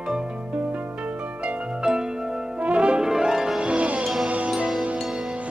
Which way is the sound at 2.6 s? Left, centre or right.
Right.